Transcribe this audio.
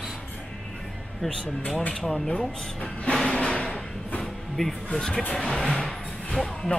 Here's some wonton noodles, beef biscuit, pork.